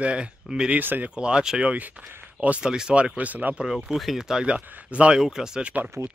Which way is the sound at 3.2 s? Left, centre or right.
Right.